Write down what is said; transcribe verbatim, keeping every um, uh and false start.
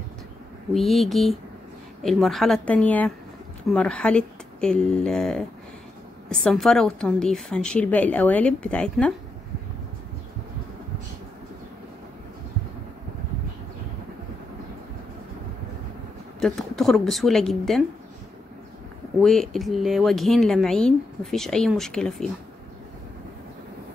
ويجي المرحلة التانية، مرحلة الصنفرة والتنظيف. هنشيل باقي القوالب بتاعتنا. تخرج بسهولة جدا، والوجهين لامعين، مفيش اي مشكلة فيهم.